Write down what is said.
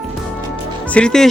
স্মৃতি।